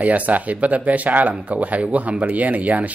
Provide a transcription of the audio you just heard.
Ayaa saaxiibada beesha caalamka waxay ugu hambalyeenayaan.